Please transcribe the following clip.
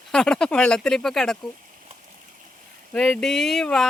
അവിടെ വെള്ളത്തിലിപ്പോൾ കിടക്കും. റെഡി.